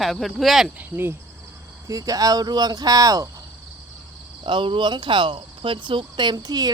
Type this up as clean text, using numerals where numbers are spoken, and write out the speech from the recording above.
ค่ะเพื่อนๆ นี่ คือก็เอารวงข้าว เอารวงข้าวเพิ่นสุกเต็มที่